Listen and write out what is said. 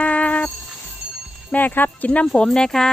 บ แม่ครับกินน้ำผมแน่คร